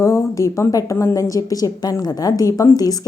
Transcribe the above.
దీపం పెట్టమందని చెప్పి చెప్పాను కదా, దీపం తీసుకు.